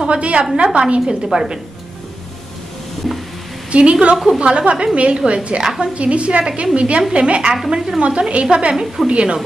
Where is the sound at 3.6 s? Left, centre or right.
Right.